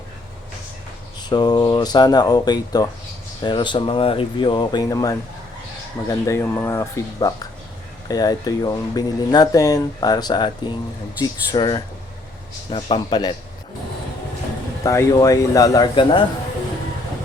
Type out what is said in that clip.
So sana okay to. Pero sa mga review, okay naman. Maganda yung mga feedback. Kaya ito yung binili natin para sa ating Gixxer na pampalit. Tayo ay lalarga na.